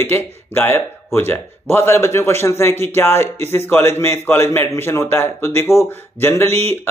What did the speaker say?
के गायब हो जाए। बहुत सारे बच्चों के क्वेश्चंस हैं कि क्या इस कॉलेज में एडमिशन होता है। तो देखो, जनरली